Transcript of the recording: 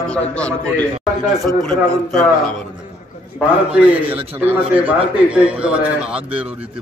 ಅಂತ ಅನ್ಕೊಂಡಿಲ್ಲ. ಇದು supreme court ತೀರ್ಮಾನ ಬರಬೇಕು. ಎಲೆಕ್ಷನ್ ಶ್ರೀಮತಿ ಭಾರತಿ ಎಲೆಕ್ಷನ್ ಆಗದೆ ಇರೋ ರೀತಿ.